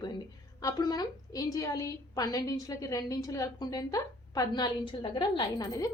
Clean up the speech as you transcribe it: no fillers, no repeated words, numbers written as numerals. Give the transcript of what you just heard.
పోయింది. అప్పుడు మనం ఏం చేయాలి? 12 ఇంచులకి 2 ఇంచులు కలుపుకుంటే ఎంత? 14 ఇంచుల దగ్గర లైన్ అనేది.